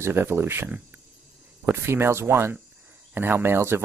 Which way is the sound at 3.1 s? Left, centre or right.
Right.